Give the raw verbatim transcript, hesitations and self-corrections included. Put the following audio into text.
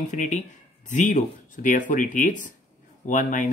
Infinity? Zero. So therefore it is one minus.